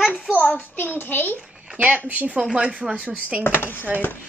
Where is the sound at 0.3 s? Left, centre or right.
Left.